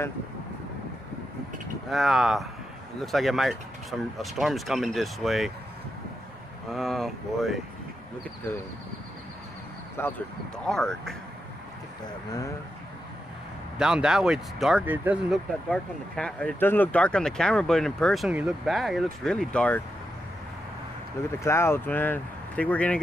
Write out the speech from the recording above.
Ah, it looks like a storm is coming this way. Oh boy, look at the clouds are dark. Look at that, man. Down that way it's dark. It doesn't look that dark on the camera. It doesn't look dark on the camera, but in person, when you look back, it looks really dark. Look at the clouds, man. I think we're gonna